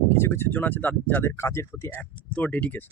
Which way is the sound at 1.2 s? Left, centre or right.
Left.